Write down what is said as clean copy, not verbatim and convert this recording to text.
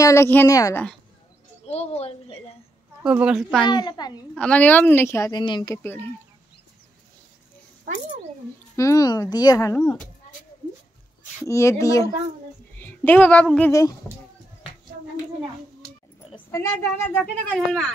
वाला कि हेने वाला? वो बगल में। वो बगल से पानी। पानी। हमारे अब नहीं खाते नीम के पेड़ है। पानी। दिए है नु, ये दिए। देखो बाबू गिर जाए। ना।